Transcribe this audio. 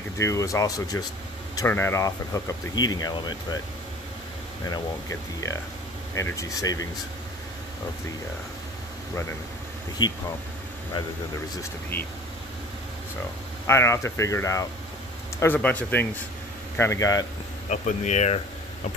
Could do is also just turn that off and hook up the heating element, but then I won't get the energy savings of the running the heat pump rather than the resistive heat. So I don't have to figure it out. There's a bunch of things kind of got up in the air. I'm